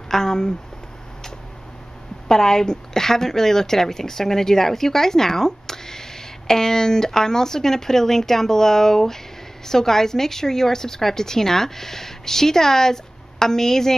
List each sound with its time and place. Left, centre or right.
0.1 s speech: left
2.2 s a woman's voice: centre